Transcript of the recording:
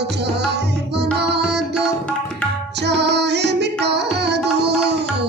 चाहे बना दो चाहे मिटा दो।